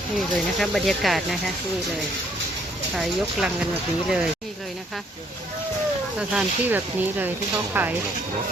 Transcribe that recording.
นี่เลยนะคะ บรรยากาศนะคะนี่เลย ขายยกลังกันแบบนี้เลยนี่เลยนะคะ สถานที่แบบนี้เลยที่เขาขาย